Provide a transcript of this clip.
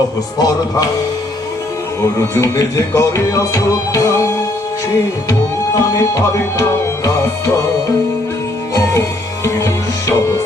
স্পর্ধা, অর্জুনে যে করে অশ্রদ্ধা, সে কোনখানে পাবে তার আশ্রয়? অহ কি দুঃসহ।